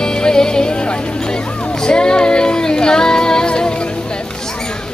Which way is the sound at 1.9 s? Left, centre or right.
Left.